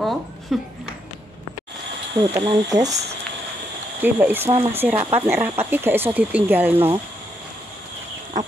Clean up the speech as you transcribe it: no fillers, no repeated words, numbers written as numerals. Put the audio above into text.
Oh. Loh, tenang guys. Iki Mbak Isma masih rapat, nek rapat ki gak iso ditinggalno.